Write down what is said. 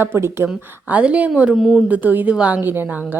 பிடிக்கும். அதுலேயும் ஒரு 3 இது வாங்கினேன் நாங்கள்.